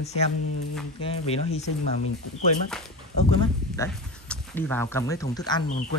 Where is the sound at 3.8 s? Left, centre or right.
Centre.